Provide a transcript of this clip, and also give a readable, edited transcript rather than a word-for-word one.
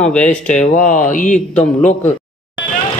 Best है, वाह, एकदम लोक।